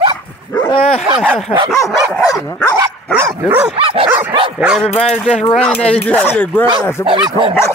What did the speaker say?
Everybody's just running at each other. The grass, when they come back.